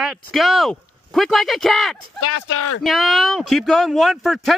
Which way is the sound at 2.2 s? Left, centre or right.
Left.